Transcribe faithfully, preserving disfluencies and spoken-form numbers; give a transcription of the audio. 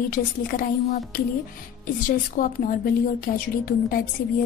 Dress लेकर आई हूँ आपके लिए। इस ड्रेस को आप नॉर्मली और कैजुअली दोनों टाइप से वियर।